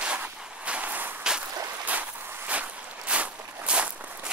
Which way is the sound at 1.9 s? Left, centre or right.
Right.